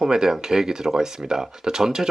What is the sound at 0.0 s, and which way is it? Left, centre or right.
Speech, right.